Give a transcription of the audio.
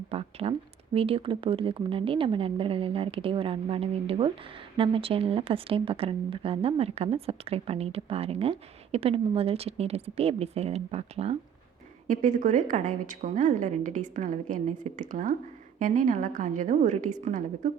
பார்க்கலாம். வீடியோக்குள்ளே போகிறதுக்கு முன்னாடி நம்ம நண்பர்கள் எல்லாருக்கிட்டேயும் ஒரு அன்பான வேண்டுகோள், நம்ம சேனலில் ஃபஸ்ட் டைம் பார்க்குற நண்பர்களாக இருந்தால் மறக்காமல் சப்ஸ்கிரைப் பண்ணிவிட்டு பாருங்கள். இப்போ நம்ம முதல் சட்னி ரெசிபி எப்படி செய்கிறதுன்னு பார்க்கலாம். இப்போ இதுக்கு ஒரு கடாய் வச்சுக்கோங்க. அதில் 2 டீஸ்பூன் அளவுக்கு எண்ணெய் சேர்த்துக்கலாம். எண்ணெய் நல்லா காஞ்சதும் 1 டீஸ்பூன் அளவுக்கு